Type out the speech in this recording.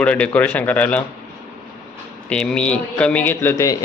पुढं डेकोरेशन करायला ते मी कमी घेतलं ते.